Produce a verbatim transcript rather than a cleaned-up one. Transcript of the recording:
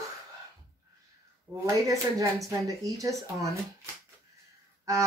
Ladies and gentlemen, the heat is on.